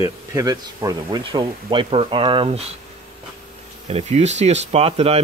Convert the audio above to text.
The pivots for the windshield wiper arms. And if you see a spot that I